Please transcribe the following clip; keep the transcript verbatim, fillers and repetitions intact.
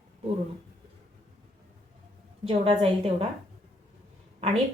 पूर्ण, जेवढा जाईल तेवढा. आणि.